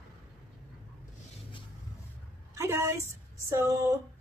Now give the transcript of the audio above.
Hi guys! So,